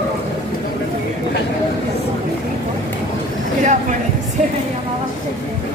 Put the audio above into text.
Ya, pues se llamaba.